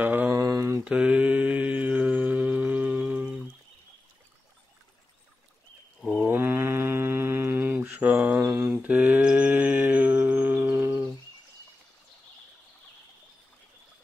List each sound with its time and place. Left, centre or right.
0.0 s a sound: right
0.4 s mantra: right
0.8 s mantra: centre
6.2 s mantra: right
7.8 s mantra: centre
8.4 s mantra: right
8.6 s mantra: centre